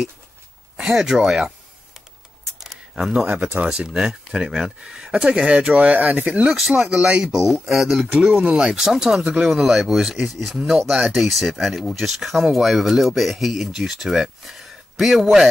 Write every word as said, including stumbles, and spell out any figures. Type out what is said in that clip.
Hairdryer. I'm not advertising there. Turn it round. I take a hairdryer, and if it looks like the label, uh, the glue on the label, sometimes the glue on the label is, is, is not that adhesive, and it will just come away with a little bit of heat induced to it. Be aware.